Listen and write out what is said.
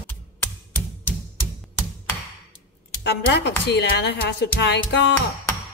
ตำรากผักชีแล้วนะคะสุดท้ายก็